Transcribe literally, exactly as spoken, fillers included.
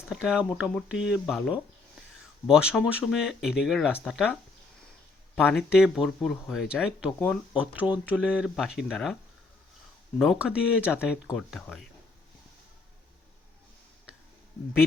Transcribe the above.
রাস্তাটা মোটামুটি ভালো। বর্ষা মৌসুমে এদিকের রাস্তাটা পানিতে ভরপুর হয়ে যায়, তখন অত্র অঞ্চলের বাসিন্দারা নৌকা দিয়ে যাতায়াত করতে হয়।